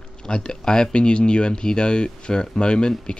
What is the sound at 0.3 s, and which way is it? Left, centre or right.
Speech, left.